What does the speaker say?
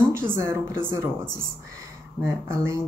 Antes eram prazerosas, né? Além